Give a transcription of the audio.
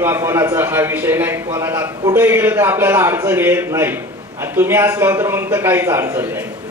किंवा कोणाचा हा विषय नाही, कोणाला कुठेही गेलं तर आपल्याला अडचण येत नाही आणि तुम्ही असल्यावर तर मग तर काहीच अडचण नाही.